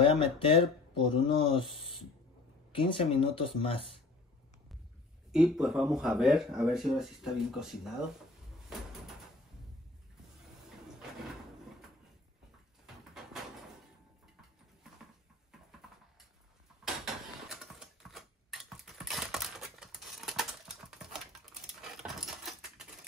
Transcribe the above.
Voy a meter por unos 15 minutos más. Y pues vamos a ver si ahora sí está bien cocinado.